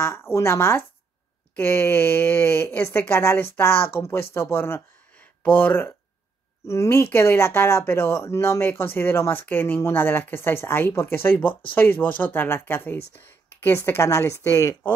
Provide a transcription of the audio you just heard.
Una más, que este canal está compuesto por mí, que doy la cara, pero no me considero más que ninguna de las que estáis ahí, porque sois vosotras las que hacéis que este canal esté.